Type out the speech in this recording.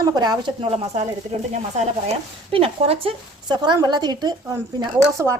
നമുക്കൊരാവശ്യത്തിനുള്ള മസാല എടുത്തിട്ടുണ്ട്. ഞാൻ മസാല പറയാം. പിന്നെ കുറച്ച് സഫ്രാൻ വെള്ളത്തിൽ ഇട്ട് പിന്നെ റോസ് വാട്ടർ.